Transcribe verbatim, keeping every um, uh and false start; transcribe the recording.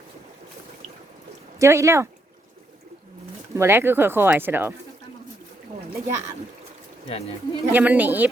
เจออีกแล้ว บ่แล้วคือค่อยๆสะดอก โอ้ยระยะ อย่างเนี้ย อย่ามันหนีบ